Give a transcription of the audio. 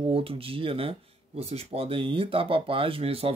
Outro dia, né? Vocês podem ir, tá, papais? Vem só.